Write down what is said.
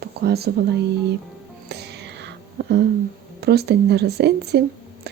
Показувала її. Простинь на резинці.